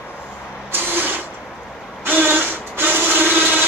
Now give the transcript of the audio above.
(no speech)